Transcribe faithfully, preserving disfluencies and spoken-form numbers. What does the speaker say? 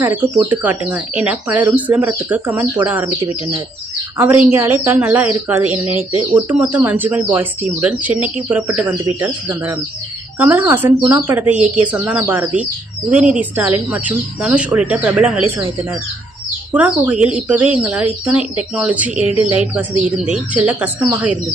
சாருக்கு போட்டு காட்டுங்க என பலரும் சிதம்பரத்துக்கு கமெண்ட் போட ஆரம்பித்து விட்டனர். அவரை இங்கே அழைத்தால் நல்லா இருக்காது என நினைத்து ஒட்டுமொத்த மஞ்சுமல் பாய்ஸ் டீமுடன் சென்னைக்கு புறப்பட்டு வந்துவிட்டார் சிதம்பரம். கமல்ஹாசன் குணா படத்தை இயக்கிய சந்தான பாரதி, உதயநிதி ஸ்டாலின் மற்றும் தனுஷ் உள்ளிட்ட பிரபலங்களை சந்தித்தனர். குணா குகையில் இப்பவே எங்களால் இத்தனை technology LED light வசதி இருந்தே செல்ல கஷ்டமாக இருந்தது.